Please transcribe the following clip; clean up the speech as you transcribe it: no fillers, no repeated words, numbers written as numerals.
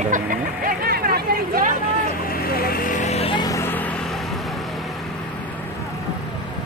Pemandangannya.